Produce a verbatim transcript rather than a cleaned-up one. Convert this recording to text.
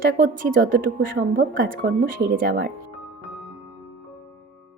করছি যতটুকু সম্ভব কাজকর্ম সেরে যাওয়ার।